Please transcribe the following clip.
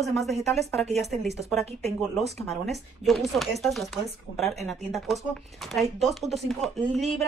Los demás vegetales para que ya estén listos. Por aquí tengo los camarones. Yo uso estas, las puedes comprar en la tienda Costco. Trae 2.5 libras.